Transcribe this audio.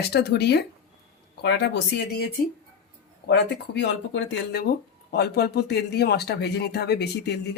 গ্যাসটা ধরিয়ে কড়াটা বসিয়ে দিয়েছি। কড়াতে খুবই অল্প করে তেল দেবো। অল্প অল্প তেল দিয়ে মাছটা ভেজে নিতে হবে, বেশি তেল দিলে।